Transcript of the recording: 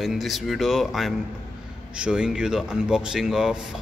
In this video I am showing you the unboxing of